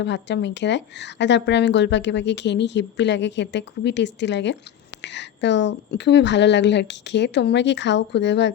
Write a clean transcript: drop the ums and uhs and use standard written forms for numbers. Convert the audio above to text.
ভাতটা মেখে দেয়, আর তারপরে আমি গোল পাকিয়ে পাকিয়ে খেয়ে নিই। হেব্বি লাগে খেতে, খুবই টেস্টি লাগে। তো খুবই ভালো লাগলো আর কি খেয়ে। তোমরা কি খাও খুদে ভাত?